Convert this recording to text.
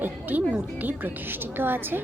একটি মূর্তি প্রতিষ্ঠিত আছে।